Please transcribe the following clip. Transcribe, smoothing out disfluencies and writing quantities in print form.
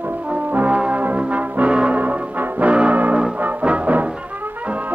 (no speech)